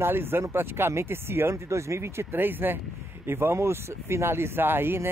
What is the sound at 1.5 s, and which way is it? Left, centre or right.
Speech, right.